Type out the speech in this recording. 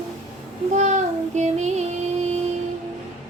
ഭാഗ്യമേ.